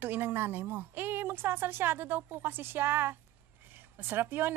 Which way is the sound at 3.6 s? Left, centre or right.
Right.